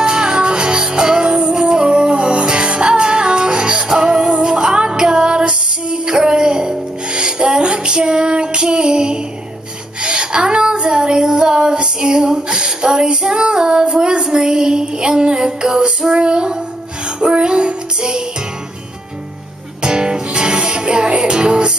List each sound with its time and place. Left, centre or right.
0.0 s music: right
10.0 s female singing: right
17.2 s music: right
19.8 s music: right